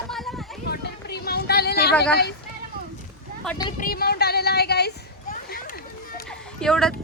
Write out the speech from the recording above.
Hotel pre mount आलेला हे बघा. Hotel pre mount आलेला आहे गाईस. एवढं.